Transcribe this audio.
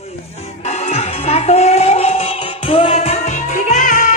1, 2, 3.